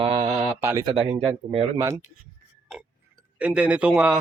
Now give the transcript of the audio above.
Palitadahin dyan kung meron man. And then itong